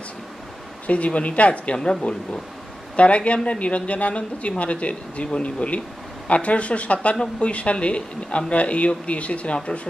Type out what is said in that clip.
সেই জীবনীটা আজকে আমরা বলবো। তার আগে আমরা নিরঞ্জনানন্দজি মহারাজের জীবনী বলি। 1897 সালে আমরা এই অবধি এসেছিলাম। 1800।